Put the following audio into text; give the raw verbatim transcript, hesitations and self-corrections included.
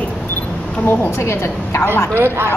佢冇紅色嘅就搞辣。 Bird eye.